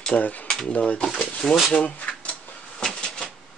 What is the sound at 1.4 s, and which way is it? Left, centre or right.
Speech, centre.